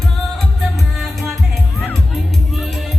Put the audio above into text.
พร้อมจะมาขอแต่งทันที